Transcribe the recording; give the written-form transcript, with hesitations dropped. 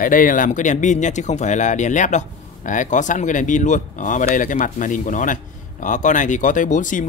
Đấy, đây là một cái đèn pin nhá, chứ không phải là đèn led đâu. Đấy, có sẵn một cái đèn pin luôn. Đó, và đây là cái mặt màn hình của nó này. Đó, con này thì có tới 4 sim.